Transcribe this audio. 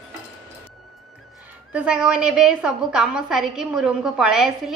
ତ ସାଙ୍ଗମାନେ, ଏବେ ସବୁ କାମ ସାରିକି ମୁଁ ରୁମ୍କୁ ପଳାଇ ଆସିଲି।